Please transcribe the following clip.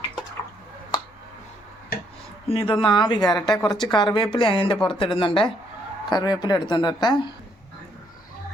ഇനി ഇതൊന്ന് ആവി കയറട്ടെ. കുറച്ച് കറിവേപ്പില അതിന്റെ പുറത്തിടുന്നുണ്ട്. കറിവേപ്പില എടുത്തുകൊണ്ടട്ടെ.